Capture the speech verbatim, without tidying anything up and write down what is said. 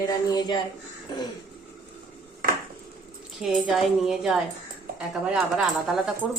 এরা নিয়ে যায়, খেয়ে যায়, নিয়ে যায়, একেবারে আবার আলাদা আলাদা করবো।